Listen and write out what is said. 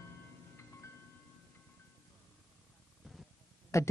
A